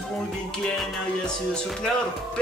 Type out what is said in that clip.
Muy bien quién había sido su creador.